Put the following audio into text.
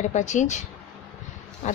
5.5 inch.